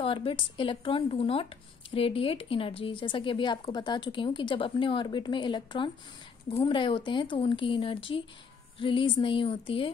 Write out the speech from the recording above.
Orbits electron do not radiate energy. जैसा कि अभी आपको बता चुकी हूँ कि जब अपने ऑर्बिट में इलेक्ट्रॉन घूम रहे होते हैं तो उनकी एनर्जी रिलीज नहीं होती है।